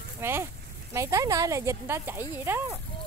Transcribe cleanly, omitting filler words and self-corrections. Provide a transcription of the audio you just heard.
Mẹ, mày tới nơi là vịt người ta chạy gì đó.